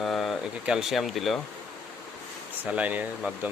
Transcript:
একে ক্যালসিয়াম দিল স্যালাইনের মাধ্যমে।